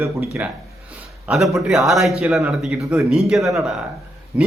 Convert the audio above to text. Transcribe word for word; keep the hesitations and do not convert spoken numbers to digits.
குடிக்கிறேன், அதை பற்றி ஆராய்ச்சியெல்லாம் நடத்திக்கிட்டு இருக்கிறது நீங்க தானடா.